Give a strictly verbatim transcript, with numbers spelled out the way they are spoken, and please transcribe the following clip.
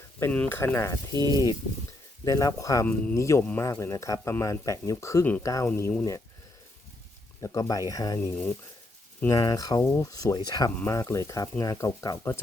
เป็นขนาดที่ ได้รับความนิยมมากเลยนะครับ ประมาณ แปด นิ้วครึ่ง เก้า นิ้วเนี่ย แล้วก็ใบ ห้า นิ้ว งาเขาสวยฉ่ำมากเลยครับ งาเก่าๆก็จะ